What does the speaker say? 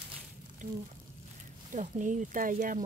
ดู ดอกนี้อยู่ใต้หญ้า